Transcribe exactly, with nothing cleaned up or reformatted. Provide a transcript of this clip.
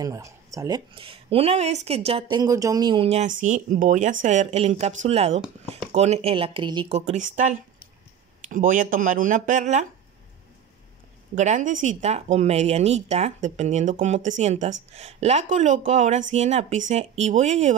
Nuevo, ¿sale? Una vez que ya tengo yo mi uña así, voy a hacer el encapsulado con el acrílico cristal. Voy a tomar una perla grandecita o medianita, dependiendo cómo te sientas. La coloco ahora sí en ápice y voy a llevar